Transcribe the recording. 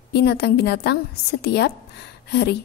binatang-binatang setiap hari.